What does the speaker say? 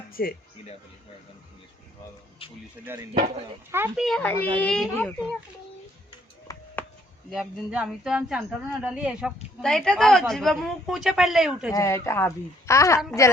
একদিন যে আমি তো চান করবো না ডালি এসব। তাই এটা তো মুখ মুছে ফেললেই উঠে যায়। হ্যাঁ, এটা আবির। আহা।